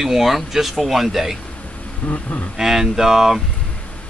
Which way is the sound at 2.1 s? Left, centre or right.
Left.